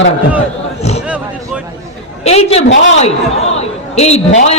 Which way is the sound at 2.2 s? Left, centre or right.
Left.